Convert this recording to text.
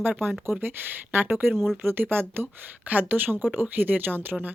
Point করবে নাটকের মূল প্রতিপাদ্য খাদ্য সংকট ও খিদের যন্ত্রণা।